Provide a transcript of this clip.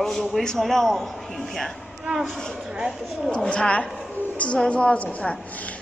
都微塑料影片。那是总裁，不是我。总裁，这是说总裁。